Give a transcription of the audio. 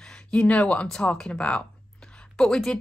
You know what I'm talking about. But we did